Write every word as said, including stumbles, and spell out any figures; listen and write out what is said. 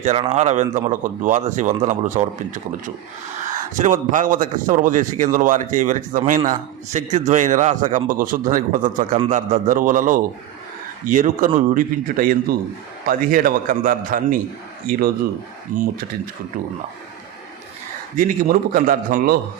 చరణారవిందములకు ద్వాదశి వందనములు సమర్పించుకొనుచు శ్రీమద్భాగవత కృష్ణ ప్రభుదేశికేంద్రుల వారిచే విరచితమైన శక్తిద్వయ నిరాస కంబకు శుద్ధ నిగుణతత్వ కందార్థ దరువులలో ఎరుకను విడిపించుట ఎందు పదిహేడవ కందార్థాన్ని ఈరోజు ముచ్చటించుకుంటూ ఉన్నాం. దీనికి మునుపు కందార్థంలో.